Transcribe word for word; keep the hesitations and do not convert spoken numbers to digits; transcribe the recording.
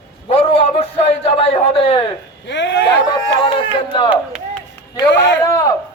গরু অবশ্যই জবাই হবে নিয়ামত খাবারের জন্য। প্রিয় ভাইরা।